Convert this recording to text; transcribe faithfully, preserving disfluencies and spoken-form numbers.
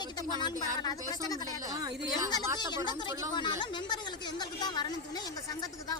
கிட்ட போனாலும் பரவாயில்ல, அது பிரச்சனை கிடையாது. எங்களுக்கு எந்த துறைக்கு போனாலும் மெம்பர்களுக்கு எங்களுக்கு தான் வரணும், துணை எங்க சங்கத்துக்கு தான்.